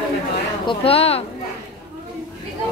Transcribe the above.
Bobo.